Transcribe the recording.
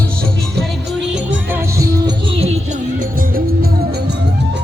পিঠার গুড়ি গোটা সুখের যন্ত্রণা।